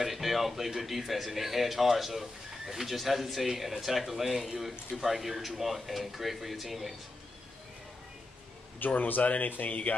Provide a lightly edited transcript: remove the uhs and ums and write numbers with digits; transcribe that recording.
They don't play good defense and they hedge hard. So if you just hesitate and attack the lane, you probably get what you want and create for your teammates. Jordan, was that anything you guys